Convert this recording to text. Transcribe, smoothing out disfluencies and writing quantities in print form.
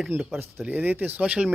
పరిస్థితులు ఏదైతే సోషల్.